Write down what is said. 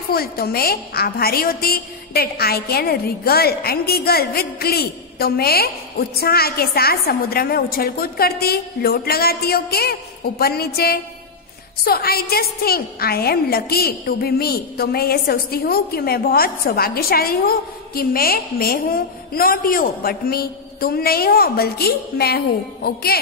तो मैं आभारी होती। That I can wriggle and giggle with glee, तो मैं उत्साह के साथ समुद्र में उछल कूद करती, लोट लगाती, ओके, ऊपर नीचे। So I just think I am lucky to be me, तो मैं ये सोचती हूँ कि मैं बहुत सौभाग्यशाली हूँ कि मैं मैं हूँ। Not you but me, तुम नहीं हो बल्कि मैं हूँ, ओके।